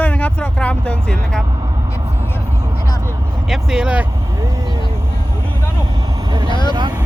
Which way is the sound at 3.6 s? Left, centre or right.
Centre.